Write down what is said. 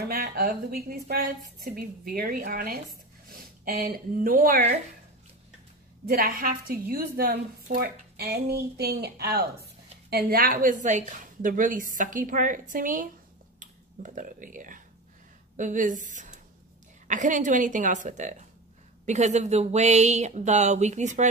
Format of the weekly spreads, to be very honest, and nor did I have to use them for anything else. And that was like the really sucky part to me. Put that over here. It was, I couldn't do anything else with it because of the way the weekly spread